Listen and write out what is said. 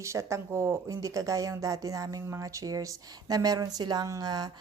Siya tago, hindi kagaya ng dati naming mga chairs na meron silang